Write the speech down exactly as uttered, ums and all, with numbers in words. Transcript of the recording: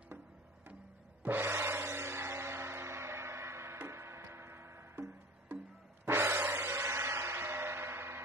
(no speech)